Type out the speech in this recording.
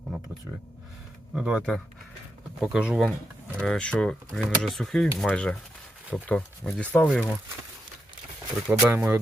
Воно працює. Ну, давайте покажу вам, що він вже сухий майже. Тобто ми дістали його, прикладаємо його.